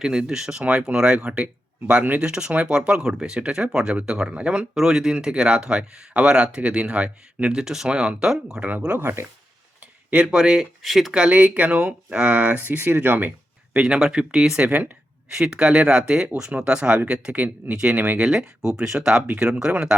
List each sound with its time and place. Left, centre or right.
0.0 s speech: centre
7.6 s speech: centre
8.6 s speech: right
10.1 s speech: centre
11.1 s speech: centre
13.7 s speech: centre
14.7 s speech: right
15.3 s speech: centre
17.9 s speech: right
18.3 s speech: centre